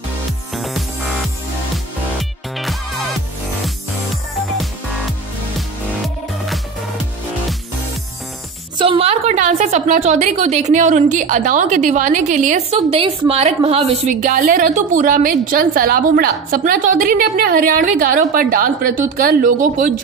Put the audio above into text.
सोमवार को डांसर सपना चौधरी को देखने और उनकी अदाओं के दीवाने के लिए सुखदेव स्मारक महाविश्वविद्यालय रतुपुरा में जन सैलाब उमड़ा। सपना चौधरी ने अपने हरियाणवी गानों पर डांस प्रस्तुत कर लोगों को